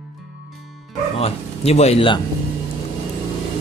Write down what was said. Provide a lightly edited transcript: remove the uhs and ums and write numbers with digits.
Rồi, như vậy là.